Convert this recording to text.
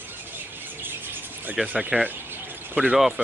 I guess I can't put it off.